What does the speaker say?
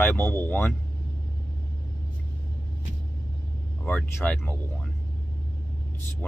Mobil 1. I've already tried Mobil 1. It's one.